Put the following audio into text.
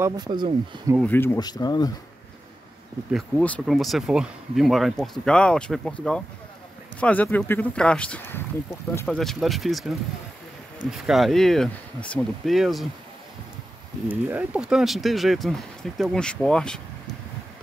Vou fazer um novo vídeo mostrando o percurso para quando você for vir morar em Portugal, estiver em Portugal, fazer também o Pico do Crasto. É importante fazer atividade física, né? Não ficar aí acima do peso. E é importante, não tem jeito, né? Tem que ter algum esporte.